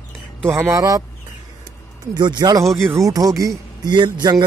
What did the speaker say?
तो हमारा जो जड़ होगी, रूट होगी, ये जंगल।